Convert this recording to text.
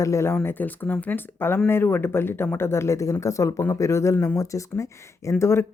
ధరలు ఎలా ఉన్నాయో తెలుసుకుందాం ఫ్రెండ్స్. పలమనేరు, వడ్డిపల్లి టమాటా ధరలు అయితే కనుక స్వల్పంగా పెరుగుదల నమోదు చేసుకున్నాయి. ఎంతవరకు?